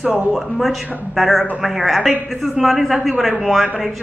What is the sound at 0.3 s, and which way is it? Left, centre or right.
Speech, centre.